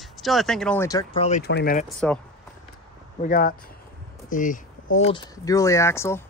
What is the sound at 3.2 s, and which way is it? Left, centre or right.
Speech, left.